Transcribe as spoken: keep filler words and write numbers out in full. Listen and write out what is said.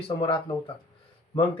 समोर राहत नव्हता. मग.